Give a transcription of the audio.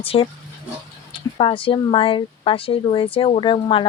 আছে পাশে, মায়ের পাশেই রয়েছে, ওরা মালা।